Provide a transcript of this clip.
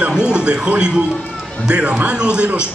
Glamour de Hollywood de la mano de los